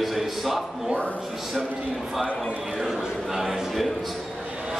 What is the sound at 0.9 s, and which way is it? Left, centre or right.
Speech, left.